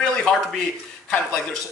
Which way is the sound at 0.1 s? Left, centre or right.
Centre.